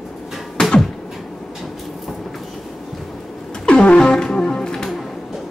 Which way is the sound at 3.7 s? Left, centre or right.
Centre.